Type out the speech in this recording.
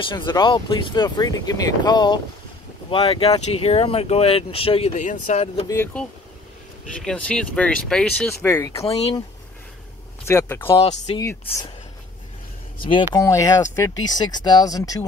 Questions at all, please feel free to give me a call. While I got you here, I'm going to go ahead and show you the inside of the vehicle. As you can see, it's very spacious, very clean. It's got the cloth seats. This vehicle only has 56,200.